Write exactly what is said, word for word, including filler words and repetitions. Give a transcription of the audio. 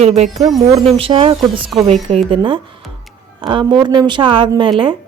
ಇರಬೇಕು. ಮೂರು ನಿಮಿಷ ಕುದಿಸ್ಕೋಬೇಕು ಇದನ್ನು. ಮೂರು ನಿಮಿಷ ಆದಮೇಲೆ.